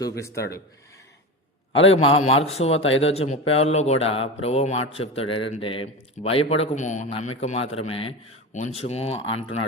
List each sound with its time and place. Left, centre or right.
0.0 s speech: centre
1.7 s a man's voice: left
2.0 s a man's voice: left
2.6 s speech: left
3.1 s a man's voice: left